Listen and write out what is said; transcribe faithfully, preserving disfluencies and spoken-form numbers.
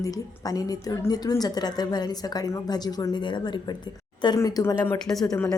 दिली. पाणी नितळून नितळून जातं रात्रभर आणि सकाळी मग भाजी फोडणी द्यायला बरी पडते. तर मी तुम्हाला म्हटलंच होतं मला.